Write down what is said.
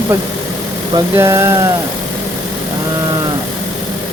Pag